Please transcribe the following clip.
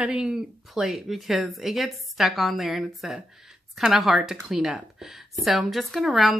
Cutting plate because it gets stuck on there and it's kind of hard to clean up. So I'm just going to round